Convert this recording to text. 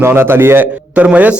सुनावण्यात आली आहे. तर मयत.